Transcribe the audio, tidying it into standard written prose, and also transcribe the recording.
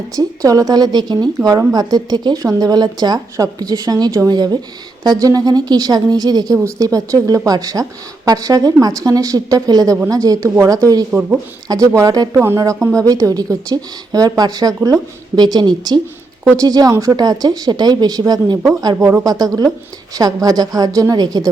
চলো তাহলে দেখে নিই। গরম ভাতের থেকে সন্ধেবেলার চা সব কিছুর সঙ্গে জমে যাবে। তার জন্য এখানে কী শাক নিয়েছি দেখে বুঝতেই পারছো, এগুলো পাট শাক। পাট শাকের মাঝখানের শীটটা ফেলে দেবো না, যেহেতু বড়া তৈরি করব। আর যে বড়াটা একটু অন্যরকমভাবেই তৈরি করছি। এবার পাট শাকগুলো বেছে নিচ্ছি। কচি যে অংশটা আছে সেটাই বেশিরভাগ নেব, আর বড় পাতাগুলো শাক ভাজা খাওয়ার জন্য রেখে দেবো।